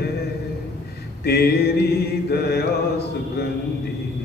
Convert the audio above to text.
है, तेरी दया सुगंधी।